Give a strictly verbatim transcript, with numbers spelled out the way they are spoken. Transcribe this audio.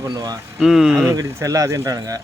பண்ணுவான். ம் அதுவும் கிடையாது, செல்லாதுன்றானுங்க.